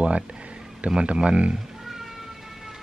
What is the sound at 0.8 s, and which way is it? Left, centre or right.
Speech, right.